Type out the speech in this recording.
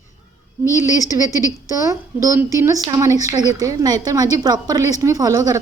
मी list व्यतिरिक्त दोन तीनच सामान एक्स्ट्रा घेते, नाहीतर माझी प्रॉपर लिस्ट मी फॉलो करते.